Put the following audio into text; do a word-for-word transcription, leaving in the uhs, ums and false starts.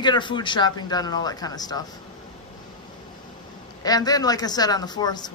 Get our food shopping done and all that kind of stuff. And then, like I said, on the fourth,